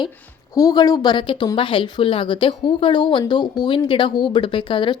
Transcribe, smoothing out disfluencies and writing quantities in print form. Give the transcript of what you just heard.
ಹೂಗಳು ಬರೋಕ್ಕೆ ತುಂಬ ಹೆಲ್ಪ್ಫುಲ್ ಆಗುತ್ತೆ. ಹೂಗಳು ಒಂದು ಹೂವಿನ ಗಿಡ ಹೂ ಬಿಡಬೇಕಾದ್ರೆ.